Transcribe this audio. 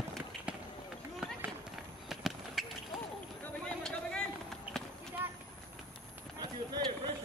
Back up again, back up again.